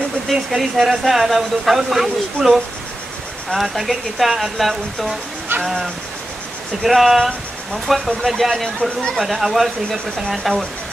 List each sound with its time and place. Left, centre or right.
0.3 s speech: centre
5.5 s a sound: right
6.8 s speech: centre
8.7 s speech: centre
9.1 s speech: centre